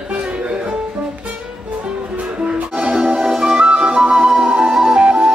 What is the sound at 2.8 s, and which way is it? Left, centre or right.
Music, centre.